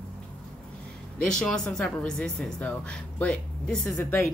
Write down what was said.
They're showing some type of resistance, though. But this is the thing.